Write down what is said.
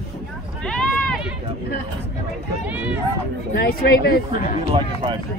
Nice, Raven. Pretty good like if I.